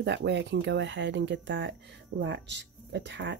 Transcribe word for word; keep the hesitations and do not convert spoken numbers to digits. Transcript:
That way I can go ahead and get that latch attached.